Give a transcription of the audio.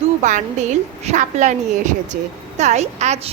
দু বান্ডিল শাপলা নিয়ে এসেছে, তাই আজ।